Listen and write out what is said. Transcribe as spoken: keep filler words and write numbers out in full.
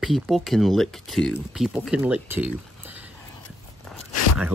People can lick too. People can lick too. I hope.